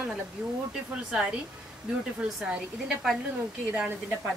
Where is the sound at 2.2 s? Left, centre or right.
Centre.